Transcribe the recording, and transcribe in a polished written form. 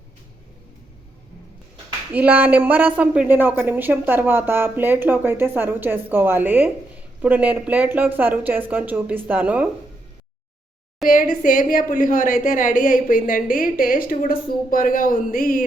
ఇలా నిమ్మరసం పిండిన ఒక నిమిషం తర్వాత ప్లేట్లోకి అయితే సర్వ్ చేసుకోవాలి. ఇప్పుడు నేను ప్లేట్లోకి సర్వ్ చేసుకొని చూపిస్తాను. వేడి సేమియా పులిహోర అయితే రెడీ అయిపోయిందండి. టేస్ట్ కూడా సూపర్గా ఉంది. ఈ